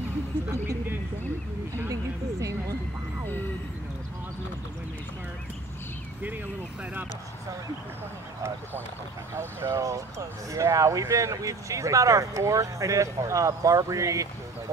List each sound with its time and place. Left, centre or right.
9.3 s speech: right